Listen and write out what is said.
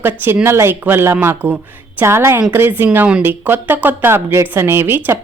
ఒక చిన్న లైక్ వల్ల మాకు చాలా ఎంకరేజింగ్గా ఉండి కొత్త కొత్త అప్డేట్స్ అనేవి.